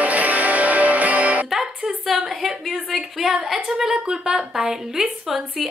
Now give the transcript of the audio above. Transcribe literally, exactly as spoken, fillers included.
Back to some hit music. We have Échame la Culpa by Luis Fonsi.